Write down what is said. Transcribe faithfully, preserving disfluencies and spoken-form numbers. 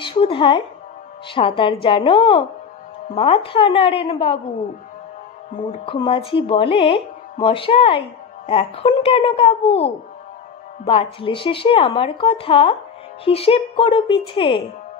শুধায়, সাঁতার জানো? মাথা নাড়েন বাবু। মূর্খ মাঝি বলে, মশাই এখন কেন কাবু? বাঁচলে শেষে আমার কথা হিসেব করো পিছে।